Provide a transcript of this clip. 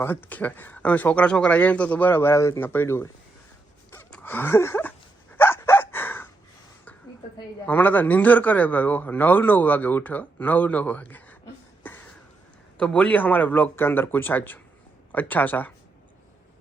હદ કહેવાય. અમે છોકરા છોકરા જઈએ તો બરાબર આવી રીતના પડ્યું હોય. ઈ તો થઈ જાય. હમણાં તો નીંદર કરે ભાઈ. ઓહો, 9-9 વાગે ઉઠો, 9-9 વાગે. तो बोलिए हमारे ब्लॉग के अंदर कुछ आज अच्छा सा.